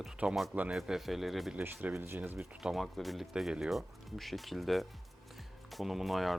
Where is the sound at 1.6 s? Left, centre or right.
Right.